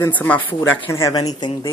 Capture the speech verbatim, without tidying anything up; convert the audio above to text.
Into my food, I can't have anything there.